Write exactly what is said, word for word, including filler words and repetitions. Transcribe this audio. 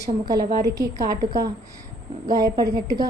కలవారికి కాటుక గాయపడినట్టుగా.